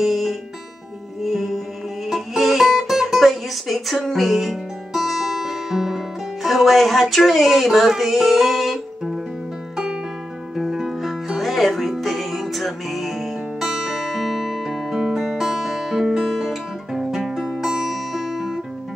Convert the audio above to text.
But you speak to me the way I dream of thee. You're everything to me.